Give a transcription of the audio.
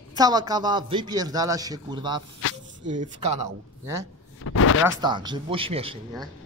Cała kawa wypierdala się, kurwa, w kanał, nie? Teraz tak, żeby było śmieszniej, nie?